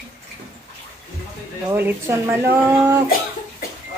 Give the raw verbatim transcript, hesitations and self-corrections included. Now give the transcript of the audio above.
Oh, litson manok.